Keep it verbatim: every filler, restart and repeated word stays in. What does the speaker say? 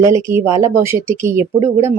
పిల్లలకి వాళ్ళ భవిష్యత్తుకి ఎప్పుడూ కూడా.